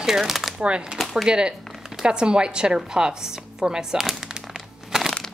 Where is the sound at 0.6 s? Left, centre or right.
Right.